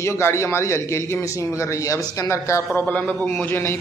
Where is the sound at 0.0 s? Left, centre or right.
Left.